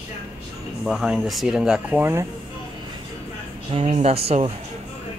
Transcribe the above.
Behind the seat in that corner. And that's so.